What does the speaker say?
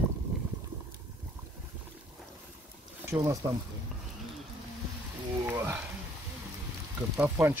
Что у нас там? О, картофанчик.